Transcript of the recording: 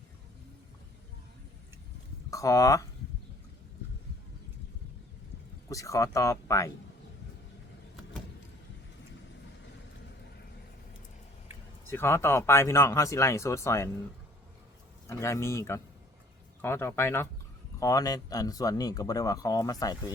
กูสิขอต่อไป สิขอต่อไปพี่น้อง เฮาสิไลฟ์สดซ่อยอันยายมีก่อน ขอต่อไปเนาะ ขอในอันส่วนนี้ก็บ่ได้ว่าขอมาใส่ตัว